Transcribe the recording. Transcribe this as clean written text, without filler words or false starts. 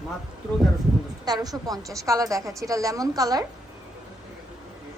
মাত্র 1350। 1350। কালার দেখাচ্ছি, এটা লেমন কালার।